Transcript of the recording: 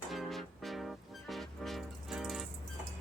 (no speech)